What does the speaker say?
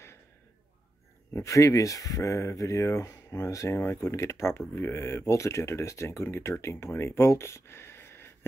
In the previous video, I was saying I couldn't get the proper voltage out of this thing, couldn't get 13.8 volts.